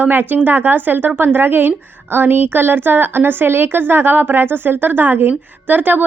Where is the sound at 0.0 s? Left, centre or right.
Right.